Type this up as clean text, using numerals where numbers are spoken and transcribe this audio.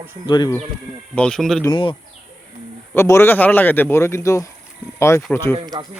ধরিবো। বল সুন্দরী দুনু। ও বড়ই গাছ আরো লাগাইতে, বড়ই কিন্তু অয় প্রচুর।